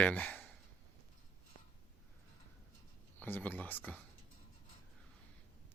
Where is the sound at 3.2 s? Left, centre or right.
Left.